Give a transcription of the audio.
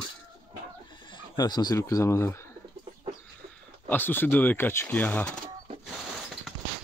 Ja som si ruku zamazal. A susedové kačky, aha.